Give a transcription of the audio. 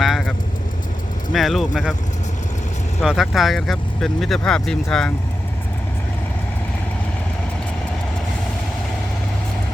มาครับ แม่ลูกนะครับ ก็ทักทายกันครับ เป็นมิตรภาพริมทาง